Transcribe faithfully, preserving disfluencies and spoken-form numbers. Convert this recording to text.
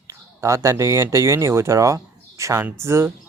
ဒါတန်တရွင်းတရွင်းတွေကိုကျတော့ 橙子。